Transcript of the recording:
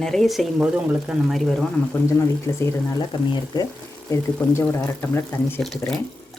நிறைய செய்யும்போது உங்களுக்கு அந்த மாதிரி வரும். நம்ம கொஞ்சமாக வீட்டில் செய்கிறதுனால கம்மியாக இருக்குது. இதுக்கு கொஞ்சம் ஒரு அரை டம்ளர் தண்ணி சேர்த்துக்கிறேன்.